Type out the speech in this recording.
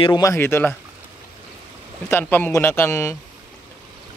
Rumah gitulah. Ini tanpa menggunakan.